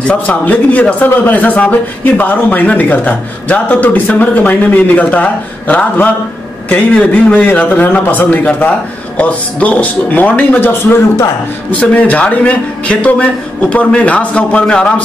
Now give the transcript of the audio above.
सब सांप। लेकिन ये रसल वाइपर ऐसा सांप है, ये 12 महीना निकलता है। ज्यादातर तो दिसंबर के महीने में ये निकलता है। रात भर कहीं भी बिल में ये रहना पसंद नहीं करता है। और दो मॉर्निंग में जब सूरज उगता है उस समय झाड़ी में, खेतों में, ऊपर में, घास का ऊपर में आराम।